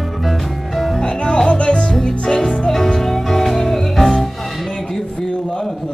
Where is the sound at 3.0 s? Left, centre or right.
Centre.